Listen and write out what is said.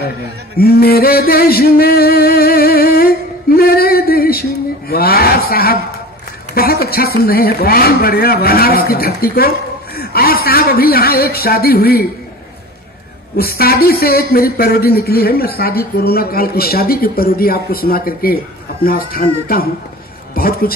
मेरे देश में, मेरे देश में। वाह साहब, बहुत अच्छा सुन रहे हैं, बहुत बढ़िया, बनारस की धरती को। आज साहब अभी यहाँ एक शादी हुई, उस शादी से एक मेरी पैरोडी निकली है। मैं शादी, कोरोना काल की शादी की पैरोडी आपको सुना करके अपना स्थान देता हूँ। बहुत कुछ।